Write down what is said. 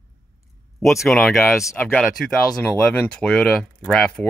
What's going on, guys? I've got a 2011 Toyota RAV4.